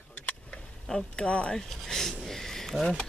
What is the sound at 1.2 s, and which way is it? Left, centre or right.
Speech, left.